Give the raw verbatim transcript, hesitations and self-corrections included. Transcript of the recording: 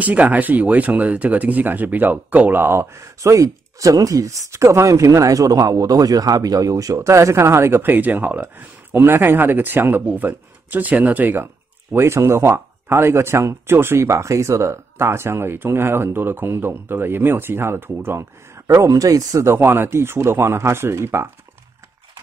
喜感还是以围城的这个惊喜感是比较够了哦，所以整体各方面评分来说的话，我都会觉得它比较优秀。再来是看到它的一个配件好了，我们来看一下它这个枪的部分。之前的这个围城的话，它的一个枪就是一把黑色的大枪而已，中间还有很多的空洞，对不对？也没有其他的涂装。而我们这一次的话呢，地出的话呢，它是一把。